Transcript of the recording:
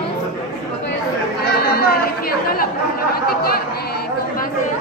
Pues eligiendo la problemática con base.